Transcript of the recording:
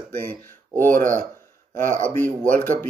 सकते हैं। और अभी वर्ल्ड कप।